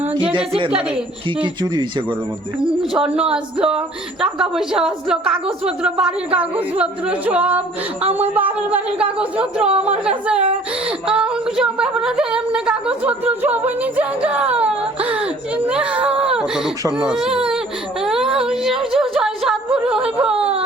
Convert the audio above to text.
কি দেখলেন, মানে কি কি চুরি হয়েছে ঘরের মধ্যে? স্বর্ণ আসলো, টাকা পয়সা আসলো, কাগজপত্র, বাড়ির কাগজপত্র সব, আমার বাবার বাড়ির কাগজপত্র আমার কাছে, সব ব্যাপারে এমনি কাগজপত্র সবই নিচে। কতটুক স্বর্ণ আছে? 6-7 ভরি হইব।